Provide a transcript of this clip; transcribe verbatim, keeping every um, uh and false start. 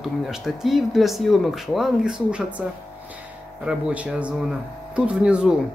У меня штатив для съемок, шланги сушатся, рабочая зона. Тут внизу.